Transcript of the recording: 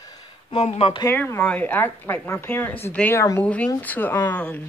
My parents, they are moving to